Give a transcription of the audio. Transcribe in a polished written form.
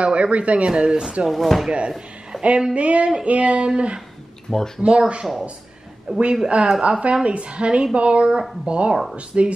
Everything in it is still really good. And then in Marshall's, I found these Honey Bar bars.